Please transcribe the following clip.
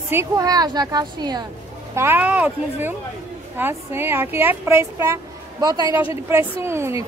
R$ 5 na caixinha. Tá ótimo, viu? Assim, aqui é preço pra botar em loja de preço único.